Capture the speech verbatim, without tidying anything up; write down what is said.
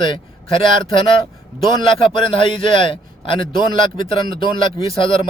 खऱ्या अर्थानं दोन लाखापर्यंत हा इजे आहे आणि दोन लाख मित्रांनो, दोन लाख वीस हजार.